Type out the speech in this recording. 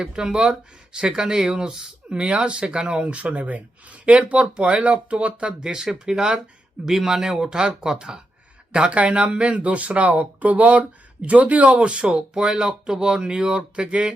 September সেখানে ইউনূস মিয়া সেখানে অংশ নেবেন। এরপর 1 অক্টোবর তার দেশে ফেরার বিমানে ওঠার কথা। ঢাকায় নামবেন 2 অক্টোবর। যদি অবশ্য 1 অক্টোবর নিউ ইয়র্ক থেকে।